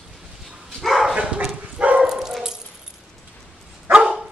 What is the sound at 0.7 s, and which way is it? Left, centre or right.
Dog, centre.